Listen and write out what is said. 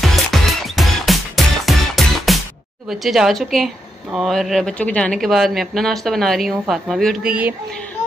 तो बच्चे जा चुके हैं और बच्चों के जाने के बाद मैं अपना नाश्ता बना रही हूँ। फ़ातिमा भी उठ गई है।